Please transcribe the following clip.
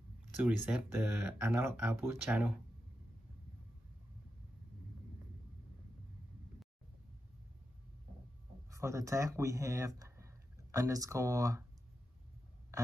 To reset the analog output channel. For the tag, we have underscore.